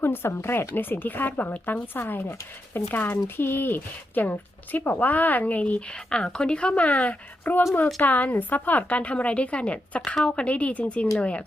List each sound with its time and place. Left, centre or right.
0.0 s speech: left
0.8 s speech: left
6.1 s speech: centre